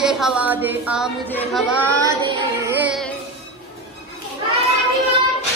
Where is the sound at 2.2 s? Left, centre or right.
Centre.